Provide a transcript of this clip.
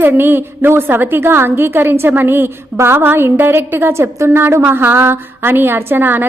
నువ్వు సవతిగా అంగీకరించమని బావ ఇండైరెక్ట్గా చెప్తున్నాడు మహా అని అర్చన.